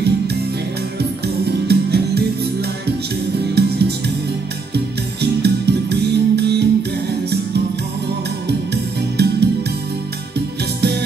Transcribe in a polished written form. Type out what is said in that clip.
Hair of gold and lips like cherries, it's good to touch the green, green grass of home. Yes, there.